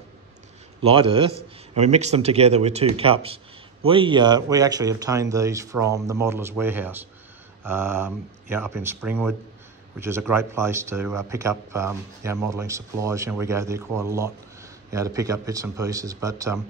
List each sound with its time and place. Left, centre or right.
0.8 s speech: centre